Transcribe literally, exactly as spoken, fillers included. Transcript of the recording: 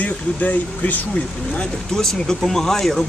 Цих людей кришує, понімаєте? Хтось їм допомагає робити.